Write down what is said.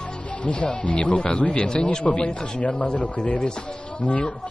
Nie pokazuj więcej, niż powinnaś.